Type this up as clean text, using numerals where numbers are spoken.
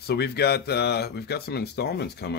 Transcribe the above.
So we've got some installments coming.